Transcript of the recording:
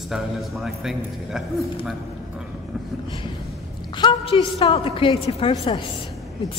Stone is my thing, you know. How do you start the creative process with